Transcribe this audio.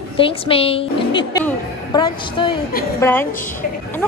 Thanks, May. Brunch to eh. Brunch. Ano?